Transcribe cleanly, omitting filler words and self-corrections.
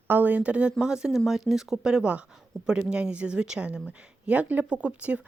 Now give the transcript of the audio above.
Але інтернет-магазини мають низку переваг у порівнянні зі звичайними, як для покупців,